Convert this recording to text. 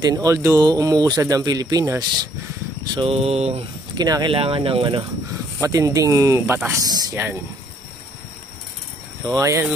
Although umuusad ang Pilipinas, so kinakailangan ng matinding batas yan. So ayan.